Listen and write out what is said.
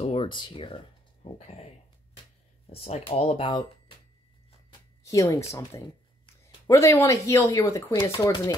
Swords here. Okay. It's like all about healing something. What do they want to heal here with the Queen of Swords and the